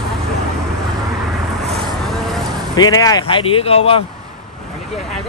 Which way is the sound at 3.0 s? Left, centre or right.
Centre.